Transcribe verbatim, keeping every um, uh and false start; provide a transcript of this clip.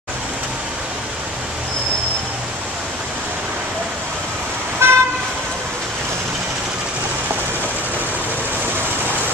(no speech)